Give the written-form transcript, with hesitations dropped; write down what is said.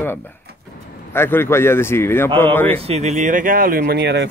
Vabbè. Eccoli qua gli adesivi, vediamo un po'. Allora, questi te li regalo in maniera che